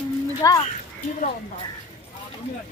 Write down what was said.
నిద్ర ఉందా?